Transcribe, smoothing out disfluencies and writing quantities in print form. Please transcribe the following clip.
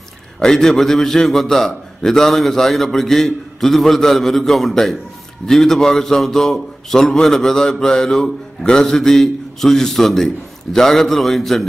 అయితే ప్రతి విషయం కొంత నిదానంగా సాగినప్పటికీ తుది ఫలితాలు మెరుగ్గా ఉంటాయి. జీవిత భాగస్వామితో స్వల్పమైన భేదాభిప్రాయాలు గ్రహస్థితి సూచిస్తుంది. జాగ్రత్తలు వహించండి.